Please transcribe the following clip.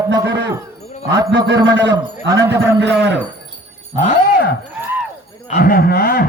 ఆత్మకూరు మండలం, అనంతపురం జిల్లా వారు. ఆహాహా.